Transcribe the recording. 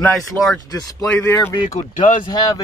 Nice large display there. Vehicle does have